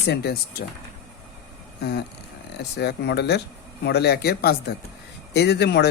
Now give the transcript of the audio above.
সেন্টেন্সটা এক মডেলে একের 5 দাগ। এই যে মডেল।